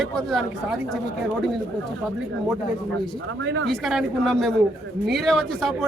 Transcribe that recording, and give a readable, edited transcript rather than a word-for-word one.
లేకపోతే దానికి సాధించడానికే రోడ్డు మీదకి వచ్చి పబ్లిక్ మోటివేషన్ చేసి తీసుకురానికి ఉన్నాం మేము. మీరే వచ్చి సపోర్ట్.